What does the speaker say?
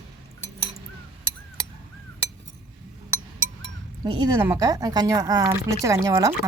ഇത് നമുക്ക് പുളിച്ച കഞ്ഞിവെള്ളം.